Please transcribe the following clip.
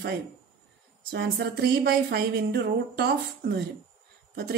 5. So answer 3 by 5 into root of എന്ന് വരും. അപ്പോൾ 3.